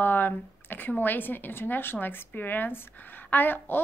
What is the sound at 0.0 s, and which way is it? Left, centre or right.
A woman's voice, left.